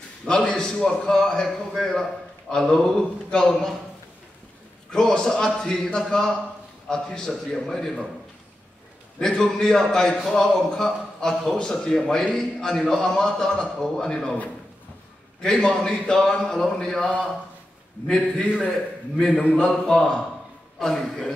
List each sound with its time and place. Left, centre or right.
0.2 s a man's voice: centre
4.9 s a man's voice: centre
9.2 s a man's voice: centre
15.4 s a man's voice: centre